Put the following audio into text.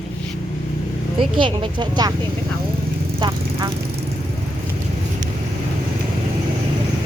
ซื้อเข่งไปเถอะจ้ะ เข่งไปเขา จ้ะเอา